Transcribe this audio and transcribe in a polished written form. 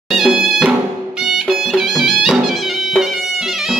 (no speech)